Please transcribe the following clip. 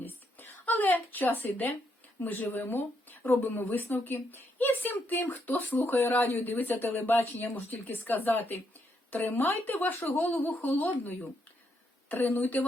Але час іде, ми живемо, робимо висновки. І всім тим, хто слухає радіо, дивиться телебачення, можу тільки сказати: тримайте вашу голову холодною, тренуйте.